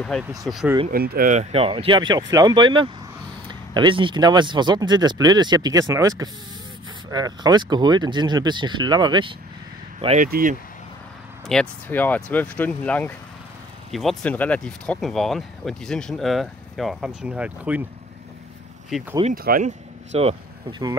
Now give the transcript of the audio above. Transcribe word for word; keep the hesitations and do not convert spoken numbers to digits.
Halt nicht so schön. Und äh, ja, und hier habe ich auch Pflaumenbäume. Da weiß ich nicht genau, was es für Sorten sind. Das Blöde ist, ich habe die gestern ausge-, äh, rausgeholt und die sind schon ein bisschen schlabberig, weil die jetzt ja zwölf Stunden lang die Wurzeln relativ trocken waren und die sind schon, äh, ja, haben schon halt grün, viel Grün dran. So, hab ich mal